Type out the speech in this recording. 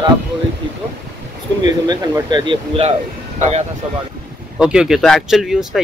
खराब हो गई थी तो उसको म्यूजियम में कन्वर्ट कर दिया, पूरा आ गया था सब आगे। ओके ओके, तो एक्चुअल व्यू उसका।